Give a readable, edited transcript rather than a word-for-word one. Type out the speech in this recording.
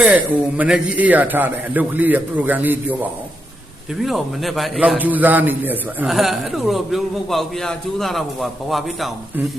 ဟိုမနေ့ကြီးအေးရထားတယ်အလုပ်ကလေးရဲ့ program လေးပြောပါအောင်။ တပည့်တော်မနေ့ပိုင်း ဘယ်လောက်ကြိုးစားနေလဲဆိုတော့ အဲ့လိုတော့ပြောမဟုတ်ပါဘူးဗျာကြိုးစားတာမဟုတ်ပါဘဝပေးတောင်။